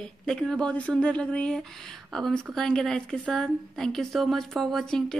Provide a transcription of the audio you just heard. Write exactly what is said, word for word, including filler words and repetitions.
देखने में बहुत ही सुंदर लग रही है। अब हम इसको खाएंगे राइस के साथ। Thank you so much for watching.